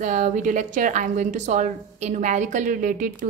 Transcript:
video lecture I am going to solve a numerical related to